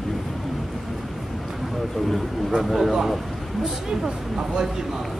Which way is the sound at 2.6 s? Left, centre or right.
Centre.